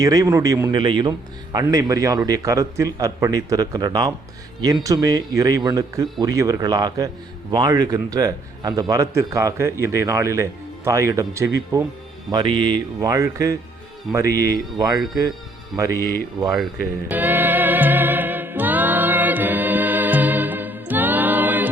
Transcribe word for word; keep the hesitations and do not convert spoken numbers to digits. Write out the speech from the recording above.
இறைவனுடைய முன்னிலையிலும் அன்னை மரியாளுடைய கரத்தில் அர்ப்பணித்திருக்கின்ற நாம் என்றுமே இறைவனுக்கு உரியவர்களாக வாழுகின்ற அந்த வரத்திற்காக இன்றைய நாளிலே தாயிடம் ஜெபிப்போம். மரியே வாழ்க, மரியே வாழ்க, மரியே வாழ்க.